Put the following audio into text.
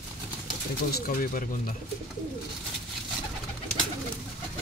देखो उसका भी परकुंदा।